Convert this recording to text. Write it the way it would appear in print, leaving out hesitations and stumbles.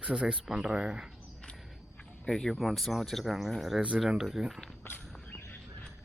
Exercise பண்ணுற எக்யூப்மெண்ட்ஸ்லாம் வச்சுருக்காங்க ரெசிடெண்ட்டுக்கு.